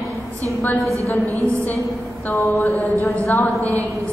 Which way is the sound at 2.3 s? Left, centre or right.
Left.